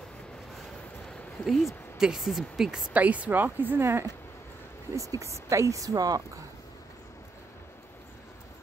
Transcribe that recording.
This is a big space rock, isn't it? This big space rock.